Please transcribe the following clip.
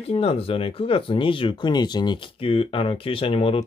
近なんですよね。9月29日に厩舎に戻っ